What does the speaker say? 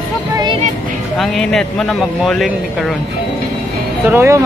Super init. Ang init mo na magmoling ni karon. Turoyo.